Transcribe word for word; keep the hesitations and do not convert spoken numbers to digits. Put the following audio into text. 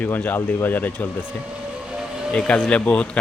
মুন্সিগঞ্জ আলদির বাজারে চলতেছে। এই কাজলে বহুত।